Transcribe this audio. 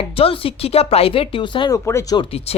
একজন শিক্ষিকা প্রাইভেট টিউশনের উপরে জোর দিচ্ছে।